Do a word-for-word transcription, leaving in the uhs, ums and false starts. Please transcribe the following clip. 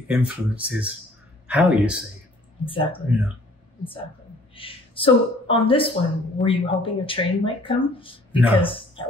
Influences how you see. Exactly. Yeah. Exactly. So on this one, were you hoping a train might come? No. Because that